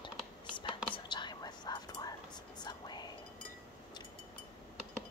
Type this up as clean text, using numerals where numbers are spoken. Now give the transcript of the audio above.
spend some time with loved ones in some way.